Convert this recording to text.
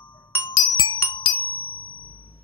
(no speech)